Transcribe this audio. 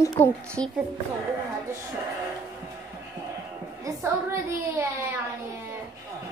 لكم كيف تسوون هذا الشيء. This already يعني.